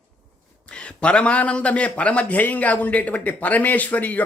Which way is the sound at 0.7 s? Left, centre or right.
Centre.